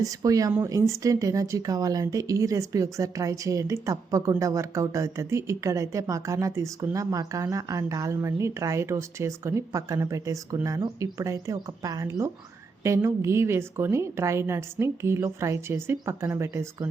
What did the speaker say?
అలసిపోయాము, instant energy కావాలంటే ఈ recipe ఒకసారి ట్రై చేయండి, తప్పకుండా వర్కౌట్ అవుతుంది. ఇక్కడైతే మకానా తీసుకున్న, మకానా అండ్ ఆల్మండ్ని డ్రై రోస్ట్ చేసుకొని పక్కన పెట్టేసుకున్నాను. ఇప్పుడైతే ఒక ప్యాన్లో నేను గీ వేసుకొని డ్రై నట్స్ని గీలో ఫ్రై చేసి పక్కన పెట్టేసుకుంటాను.